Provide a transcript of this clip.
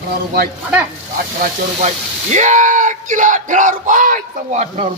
18 रुपये, 1800 रुपये, 1 किलो 18 रुपये, 18.25.